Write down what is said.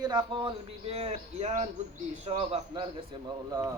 আকল, বিবেক, জ্ঞান, বুদ্ধি সব আপনার গেছে মাওলা।